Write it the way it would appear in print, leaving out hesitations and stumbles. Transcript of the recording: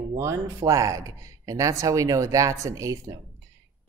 One flag, and that's how we know that's an eighth note.